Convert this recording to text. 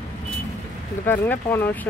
இது பாருங்கள், போன வருஷம்.